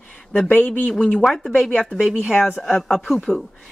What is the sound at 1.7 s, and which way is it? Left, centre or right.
Speech, left.